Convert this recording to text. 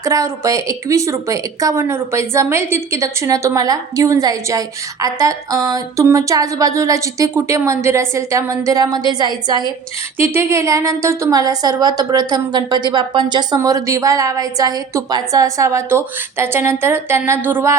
11 रुपये, 21 रुपये, 51 रुपये, जमेल तितकी दक्षिणा तुम्हाला घेऊन जायची आहे. आता तुमच्या आजूबाजूला जिथे कुठे मंदिर असेल त्या मंदिरामध्ये जायचं आहे. तिथे गेल्यानंतर तुम्हाला सर्वात प्रथम गणपती बाप्पांच्या समोर दिवा लावायचा आहे, तुपाचा असावा तो. त्याच्यानंतर त्यांना दुर्वा.